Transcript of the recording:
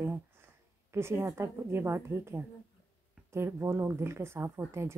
हैं। किसी हद तक ये बात ठीक है कि वो लोग दिल के साफ़ होते हैं। जो।